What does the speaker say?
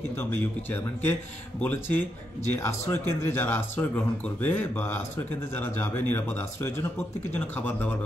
কিন্তু আমরা ইউপি চেয়ারম্যানকে বলেছি যে আশ্রয় কেন্দ্রে যারা আশ্রয় গ্রহণ করবে বা আশ্রয় কেন্দ্রে যারা যাবে নিরাপদ আশ্রয়ের জন্য প্রত্যেকের জন্য খাবার দাবার।